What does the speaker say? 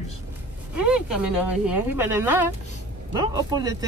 He ain't coming over here. He better not. Don't open the thing.